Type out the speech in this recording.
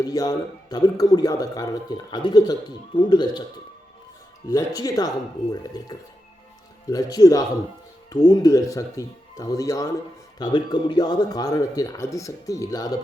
தகுதியான தவிர்க்க முடியாத காரணத்தின் அதிக சக்தி, தூண்டுதல் சக்தி, லட்சிய தாகம் உங்களிடம் இருக்கிறது. லட்சிய தாகம், தூண்டுதல் சக்தி, தகுதியான தவிர்க்க முடியாத காரணத்தின் அதிசக்தி இல்லாத.